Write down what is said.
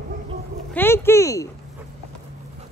Pinky!